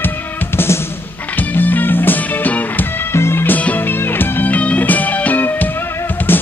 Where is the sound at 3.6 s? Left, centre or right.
Left.